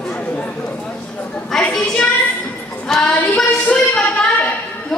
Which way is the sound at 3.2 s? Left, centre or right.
Centre.